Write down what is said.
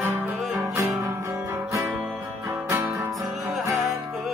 Penyembuhku, Tuhan.